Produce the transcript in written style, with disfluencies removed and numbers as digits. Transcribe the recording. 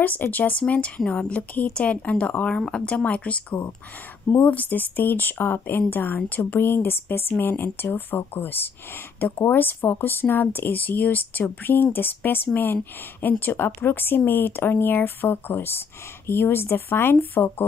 Adjustment knob located on the arm of the microscope moves the stage up and down to bring the specimen into focus. The coarse focus knob is used to bring the specimen into approximate or near focus. Use the fine focus.